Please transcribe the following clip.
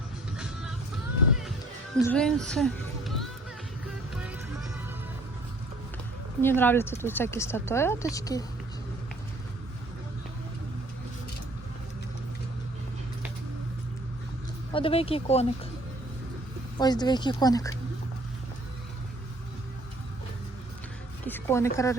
Джинсы. Мне нравятся тут всякие статуэточки. О, диви, який коник. Ось диви, який коник. Якийсь коник.